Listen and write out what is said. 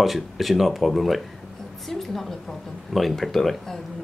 Pouch is actually not a problem, right? Seems not a problem. Not impacted, right?